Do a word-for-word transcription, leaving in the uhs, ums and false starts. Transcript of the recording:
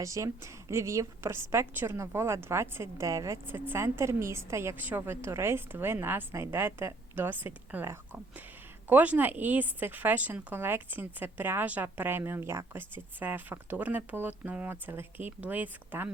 Львів, проспект Чорновола, двадцять дев'ять, це центр міста. Якщо ви турист, ви нас знайдете досить легко. Кожна із цих фешн-колекцій – це пряжа преміум якості, це фактурне полотно, це легкий блиск та